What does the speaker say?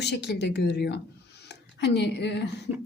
Şekilde görüyor. Hani.